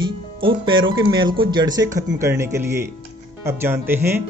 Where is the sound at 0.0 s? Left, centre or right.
Right.